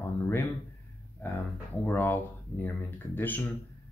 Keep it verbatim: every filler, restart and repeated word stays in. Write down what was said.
On rim. Um, overall near mint condition.